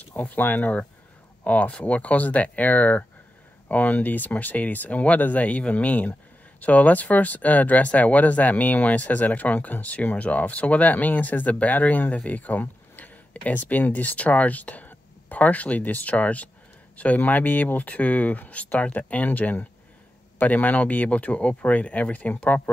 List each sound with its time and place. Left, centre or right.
0.0 s speech: left